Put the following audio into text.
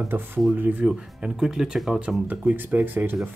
The full review and quickly check out some of the quick specs. It has a